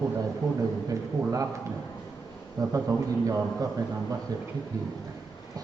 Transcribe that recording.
ผู้ใดผู้หนึ่งเป็นผู้รับเนี่ย เมื่อพระสงฆ์ยินยอมก็เป็นอันว่าเสร็จพิธีนะ